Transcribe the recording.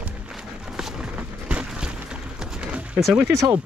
And so with this whole